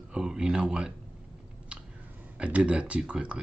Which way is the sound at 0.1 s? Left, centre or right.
Centre.